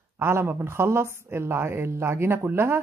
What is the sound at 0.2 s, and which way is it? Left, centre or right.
A woman's voice, right.